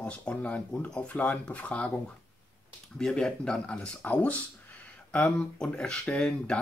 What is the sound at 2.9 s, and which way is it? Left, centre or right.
Speech, centre.